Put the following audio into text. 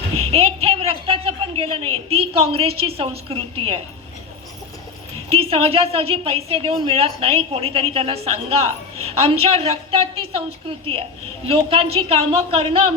एक थेंब रक्ताचं पण गेलं नाही. ती काँग्रेसची संस्कृती आहे. ती सहजासहजी पैसे देऊन मिळत नाही. कोणीतरी त्यांना सांगा, आमच्या रक्तात ती संस्कृती आहे. लोकांची कामं करणं.